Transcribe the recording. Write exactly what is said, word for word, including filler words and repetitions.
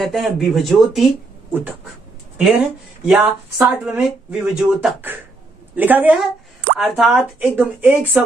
कहते हैं विभज्योति ऊतक। क्लियर है? या साठवें में विभज्योतक लिखा गया है, अर्थात एकदम एक।